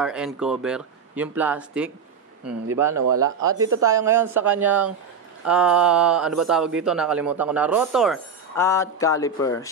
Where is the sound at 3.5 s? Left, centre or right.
Right.